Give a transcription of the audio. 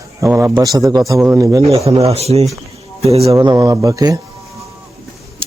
আমার আব্বার সাথে কথা বলে নেবেন, এখানে আসলেই পেয়ে যাবেন আমার আব্বাকে।